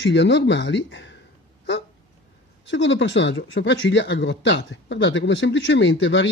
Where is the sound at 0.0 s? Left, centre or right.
Left.